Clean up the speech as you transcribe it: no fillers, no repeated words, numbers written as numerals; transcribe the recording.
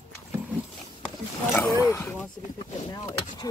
Tell Jerry if she wants to be picked up now. It's too